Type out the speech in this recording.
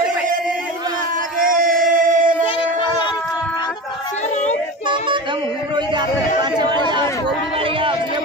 तम हुबरो। पाचवाळी।